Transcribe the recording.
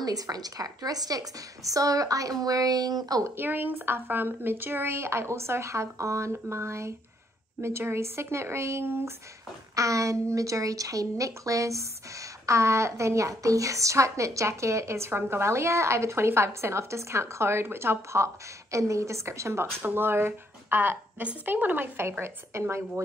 These French characteristics. So I am wearing, oh, earrings are from Mejuri. I also have on my Mejuri signet rings and Mejuri chain necklace. Then yeah, the striped knit jacket is from Goelia. I have a 25% off discount code, which I'll pop in the description box below. This has been one of my favorites in my wardrobe.